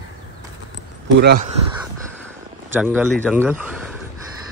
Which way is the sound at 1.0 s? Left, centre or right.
Right.